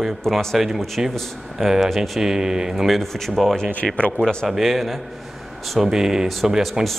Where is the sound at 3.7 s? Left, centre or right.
Left.